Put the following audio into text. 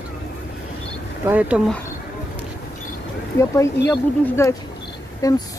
Поэтому я буду ждать.